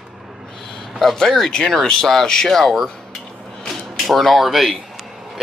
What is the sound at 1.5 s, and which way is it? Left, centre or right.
Speech, left.